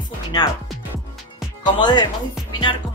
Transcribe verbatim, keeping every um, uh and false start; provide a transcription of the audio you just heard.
Difuminado. ¿Cómo debemos difuminar?